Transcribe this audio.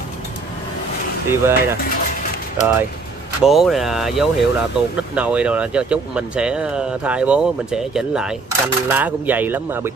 TV nè. Rồi bố nè, dấu hiệu là tuột đít nồi rồi là cho chút mình sẽ thay bố, mình sẽ chỉnh lại. Canh lá cũng dày lắm mà bị.